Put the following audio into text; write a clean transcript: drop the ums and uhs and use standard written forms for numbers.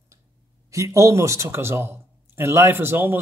He almost took us all, and life is almost.